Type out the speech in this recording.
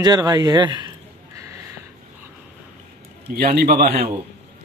Danger भाई है, ज्ञानी बाबा हैं वो।